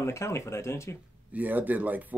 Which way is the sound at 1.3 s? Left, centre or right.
Right.